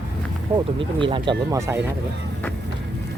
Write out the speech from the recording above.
โอ้ตรงนี้ก็มีลานจอดรถมอเตอร์ไซค์นะตรงนี้